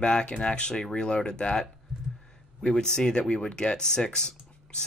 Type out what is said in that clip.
Back and actually reloaded that, we would see that we would get 6,